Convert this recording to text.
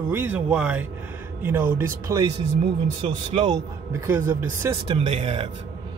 The reason why, you know, this place is moving so slow because of the system they have.